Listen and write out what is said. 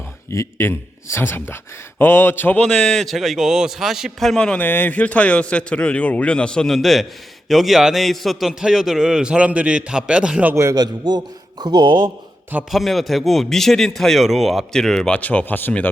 이인 상사입니다. 저번에 제가 이거 48만원의 휠 타이어 세트를 이걸 올려놨었는데 여기 안에 있었던 타이어들을 사람들이 다 빼달라고 해가지고 그거 다 판매가 되고 미쉐린 타이어로 앞뒤를 맞춰 봤습니다.